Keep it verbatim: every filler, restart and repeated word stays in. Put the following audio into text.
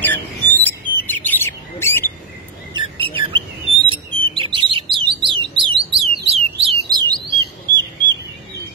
(no speech)